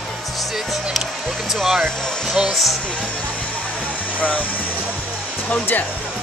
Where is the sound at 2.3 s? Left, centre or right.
Centre.